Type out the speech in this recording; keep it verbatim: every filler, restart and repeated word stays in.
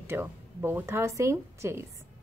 Both are same size.